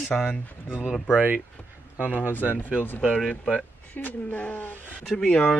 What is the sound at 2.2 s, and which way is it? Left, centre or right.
Speech, left.